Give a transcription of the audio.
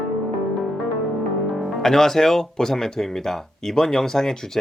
안녕하세요, 보상멘토입니다. 이번 영상의 주제.